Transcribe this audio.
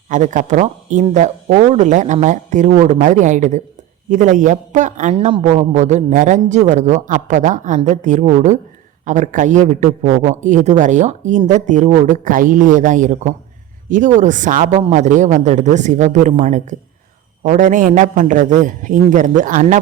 அதுக்கப்புறம் இந்த ஓடுல நம்ம திருவோடு மாதிரி ஆயிடுது. இதில் எப்போ அன்னம் போகும்போது நிறைஞ்சு வருதோ அப்போ தான் அந்த திருவோடு அவர் கையை விட்டு போகும். இதுவரையும் இந்த திருவோடு கையிலேயே தான் இருக்கும். இது ஒரு சாபம் மாதிரியே வந்துடுது சிவபெருமானுக்கு. உடனே என்ன பண்ணுறது, இங்கேருந்து அன்ன